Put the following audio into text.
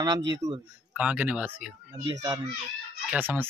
नाम जीतू है। कहाँ के निवासी हो? 90,000 के। क्या समस्या?